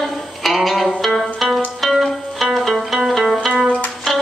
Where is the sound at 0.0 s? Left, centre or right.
Centre.